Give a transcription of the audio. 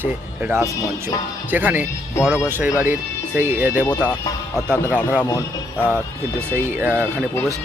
রাসমঞ্চ, যেখানে বড় গোসাই বাড়ির সেই দেবতা অর্থাৎ রাধারমণ কিন্তু সেই এখানে প্রবেশ।